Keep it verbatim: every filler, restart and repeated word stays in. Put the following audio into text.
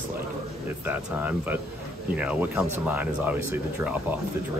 Like, it's that time. But, you know, what comes to mind is obviously the drop off the